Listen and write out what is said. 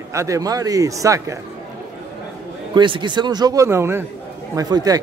Ademar e Saca. Com esse aqui você não jogou não, né? Mas foi técnico.